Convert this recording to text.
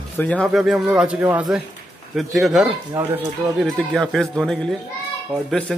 तो यहाँ पे अभी हम लोग आ चुके हैं वहाँ से ऋतिक का घर। यहाँ देख सकते हो अभी ऋतिक गया फेस धोने के लिए और ड्रेस।